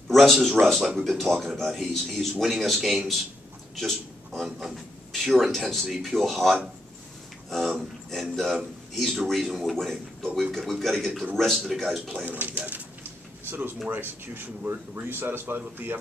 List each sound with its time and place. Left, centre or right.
0.1 s a man's voice: centre
4.5 s speech: centre
5.1 s a man's voice: centre
12.3 s speech: right
13.8 s speech: right